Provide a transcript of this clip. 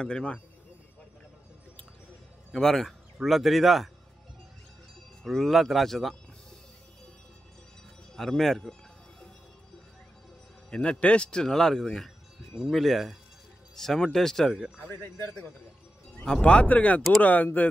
தெரியுமா? இங்கே பாருங்கள், ஃபுல்லாக தெரியுதா? ஃபுல்லாக திராட்சை தான். அருமையாக இருக்குது. என்ன டேஸ்ட்டு நல்லா இருக்குதுங்க, உண்மையிலேயே செம டேஸ்ட்டாக இருக்குது. நான் பார்த்துருக்கேன் தூரம் இந்த.